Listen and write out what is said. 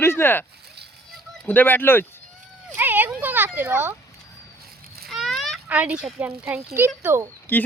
না উদে ব্যাট লইস। এই এগুন কোন আছে রো? আইডি সাথে thank you. কিন্তু। কি?